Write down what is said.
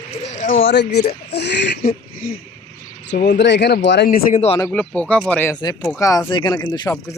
অনেক গিরে। তো বন্ধুরা, এখানে বরের নিচে কিন্তু অনেকগুলো পোকা পড়ে আছে, পোকা আছে এখানে কিন্তু সবকিছু।